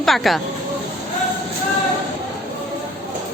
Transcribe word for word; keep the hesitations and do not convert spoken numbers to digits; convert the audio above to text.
পাকা।